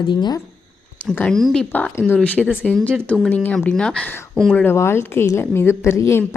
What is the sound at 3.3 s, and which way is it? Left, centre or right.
Speech, left.